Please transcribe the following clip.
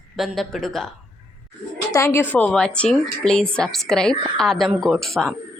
ബന്ധപ്പെടുക. Thank you for watching. Please subscribe Adam Goat Farm.